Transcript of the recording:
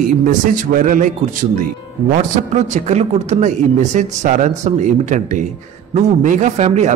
ఈ message viral అయి కూర్చుంది. వాట్సాప్లో చక్కర్లు కొడుతున్న ఈ మెసేజ్ సారాంశం ఏమిటంటే, నువ్వు మేఘా ఫ్యామిలీ.